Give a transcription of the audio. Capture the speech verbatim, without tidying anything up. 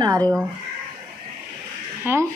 बना रहे हो? हैं?